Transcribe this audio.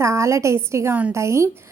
చాలా టేస్టీగా ఉంటాయి.